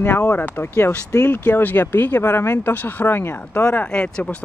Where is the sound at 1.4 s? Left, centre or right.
Left.